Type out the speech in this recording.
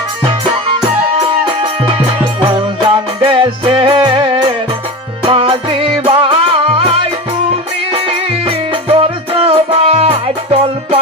উজান দেশের মাঝি ভাই, তুমি দর্শ ভাই।